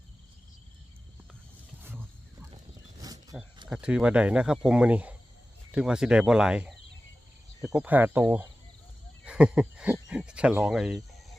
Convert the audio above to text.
ก็ถือว่าได้นะครับผมมื้อนี้ ถือว่าสิได้บ่หลาย แต่กบ5 โต ฉลองไอ้